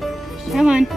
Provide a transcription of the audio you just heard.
Come on.